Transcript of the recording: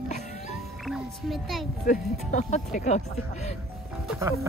冷たい。冷たって顔して。